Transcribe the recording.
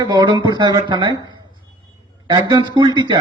Baharampur cyber থানায় একজন school teacher.